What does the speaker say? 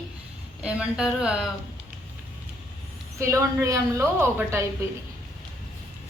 ఏమంటారు, ఫిలోండ్రియంలో ఒక టైప్ ఇది.